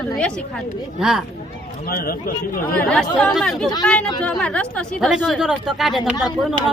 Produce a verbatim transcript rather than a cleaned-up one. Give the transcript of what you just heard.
વેચી ખાધું. હા. રસ્તો અમારે બીજું કાંઈ નથી, અમારે રસ્તો સીધો ભલે સીધો રસ્તો કાઢે, તમ તાર કોઈનો.